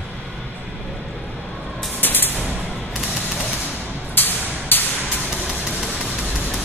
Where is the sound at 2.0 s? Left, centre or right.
Left.